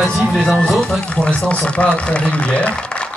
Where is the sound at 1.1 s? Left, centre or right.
Left.